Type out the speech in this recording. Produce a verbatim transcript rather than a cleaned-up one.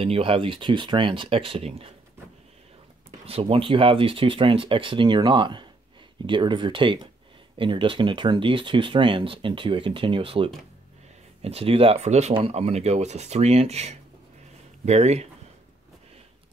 Then you'll have these two strands exiting. So once you have these two strands exiting your knot, you get rid of your tape, and you're just gonna turn these two strands into a continuous loop. And to do that for this one, I'm gonna go with a three inch berry.